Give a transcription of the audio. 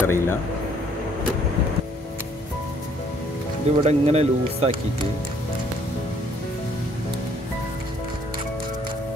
അറിയില്ല. ഇതിവിടെ ഇങ്ങനെ ലൂസാക്കിയിട്ട്.